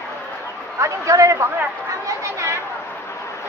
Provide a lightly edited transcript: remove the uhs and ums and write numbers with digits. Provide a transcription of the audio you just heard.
那你们叫来的光来。在哪？